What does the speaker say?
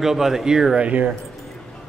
Go by the ear right here.